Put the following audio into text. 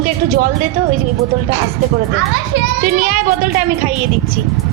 একটু জল দে তো, ওই বোতলটা আস্তে করে দে। তুই নিয়ে আয় বোতলটা, আমি খাইয়ে দিচ্ছি।